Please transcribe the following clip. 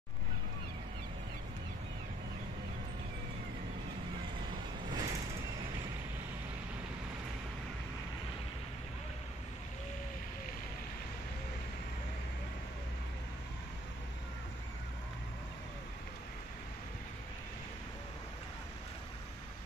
(no speech)